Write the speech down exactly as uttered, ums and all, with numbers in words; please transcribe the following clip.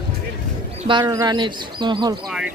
বারো রানীর মহল।